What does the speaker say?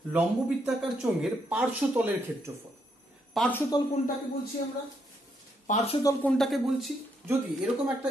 লম্ববৃত্তাকার চোঙের পার্শ্বতলের ক্ষেত্রফল। পার্শ্বতল কোনটাকে বলছি আমরা? পার্শ্বতল কোনটাকে বলছি? যদি এরকম একটা